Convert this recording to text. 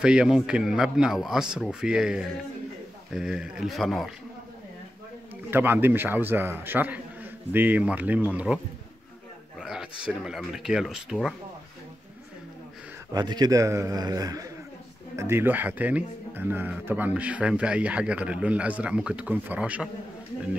في ممكن مبنى أو قصر وفي الفنار. طبعا دي مش عاوزة شرح، دي مارلين مونرو رائعة السينما الأمريكية الأسطورة. بعد كده دي لوحة تاني، أنا طبعا مش فاهم فيها أي حاجة غير اللون الأزرق، ممكن تكون فراشة لأن.